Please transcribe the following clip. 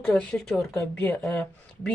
Шестерка.